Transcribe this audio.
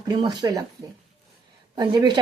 भाकरी मस्त लागते. पंजाबी.